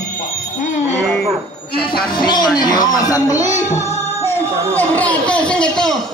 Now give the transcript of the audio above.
Dipusatkan di Madya Mandala. Beli. Berarti sing gitu.